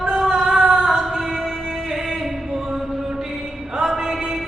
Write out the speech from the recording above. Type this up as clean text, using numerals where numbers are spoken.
তোমাকে ভুল ত্রুটি আমি কি।